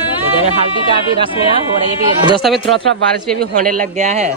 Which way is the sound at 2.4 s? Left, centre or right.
Centre.